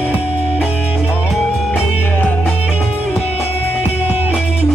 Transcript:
Oh yeah.